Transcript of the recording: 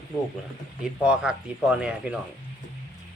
ลูกน่ะติดพ่อคักติดพ่อแน่พี่น้อง